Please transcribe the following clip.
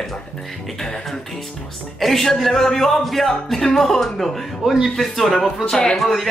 E che aveva tante risposte. È riuscita a dire la cosa più ovvia del mondo. Ogni persona può affrontare in modo diverso.